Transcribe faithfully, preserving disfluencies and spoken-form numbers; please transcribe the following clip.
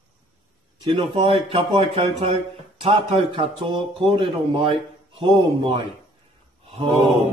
Tino pai, ka pai koutou, tātou katoa, kōrero mai, hō mai. Hō.